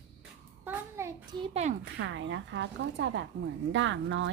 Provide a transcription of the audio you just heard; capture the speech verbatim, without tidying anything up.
ต้นเล็กที่แบ่งขายนะคะ ก็จะแบบเหมือนด่างน้อย